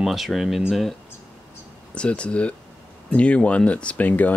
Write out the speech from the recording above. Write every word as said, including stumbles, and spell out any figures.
Mushroom in there. So it's a new one that's been going.